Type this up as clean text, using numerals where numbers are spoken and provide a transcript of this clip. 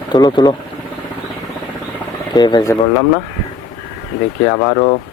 তুলো তুলো, খেয়ে ফেলছে বললাম না। দেখি আবারও।